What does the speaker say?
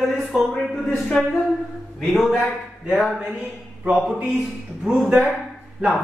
Is congruent to this triangle. We know that there are many properties to prove that. Now